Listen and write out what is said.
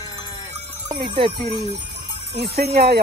Mi depit insegnai.